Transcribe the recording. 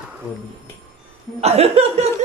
Waduh.